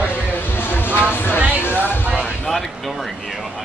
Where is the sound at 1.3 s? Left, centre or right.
Right.